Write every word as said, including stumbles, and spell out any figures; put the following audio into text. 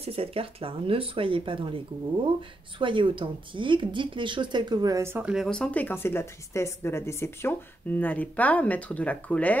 C'est cette carte-là, hein. Ne soyez pas dans l'ego, soyez authentique, dites les choses telles que vous les ressentez. Quand c'est de la tristesse, de la déception, n'allez pas mettre de la colère.